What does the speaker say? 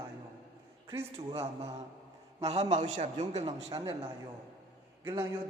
yawq. Kiristu-euq aqma, ngaq ha maf-euq shaqbymr guiqlanq shar naeqlaf yawq. Guiqlanq